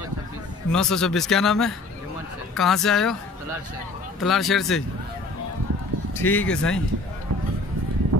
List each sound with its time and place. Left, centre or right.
0.7 s speech: centre
4.2 s speech: centre
6.1 s speech: centre
8.1 s run: right